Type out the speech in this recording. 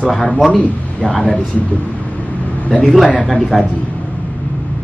Harmoni yang ada di situ. Dan itulah yang akan dikaji.